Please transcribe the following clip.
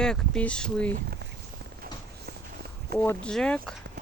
Джек, пішли. О, Джек.